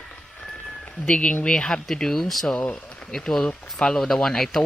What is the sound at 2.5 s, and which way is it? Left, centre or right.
Speech, left.